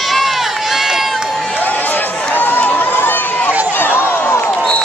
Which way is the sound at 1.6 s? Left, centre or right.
Left.